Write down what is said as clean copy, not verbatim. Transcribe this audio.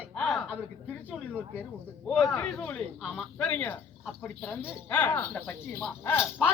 அவருக்கு திருச்சூழில் ஒரு பேரு உண்டு. ஓ, திரிசூலி. ஆமா. சரிங்க. அப்படி பிறந்து இந்த பச்சையமா.